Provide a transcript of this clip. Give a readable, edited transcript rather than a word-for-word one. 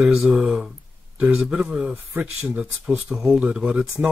There's a bit of a friction that's supposed to hold it, but it's not.